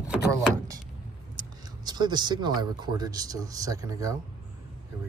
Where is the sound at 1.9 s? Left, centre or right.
Centre.